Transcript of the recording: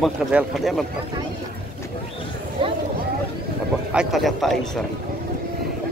Banca dela, cadê ela? Tá aqui. Ai, cadê a Thaís ali?